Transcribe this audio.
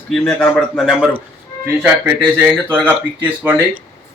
Screen మీద కనబడుతున్న number screen shot పెట్టేసేయండి, త్వరగా పిక్ చేసుకోండి.